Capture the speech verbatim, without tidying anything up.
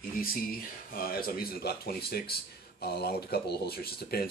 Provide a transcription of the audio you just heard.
E D C, uh, as I'm using the Glock twenty-six, uh, along with a couple of holsters. Just depends.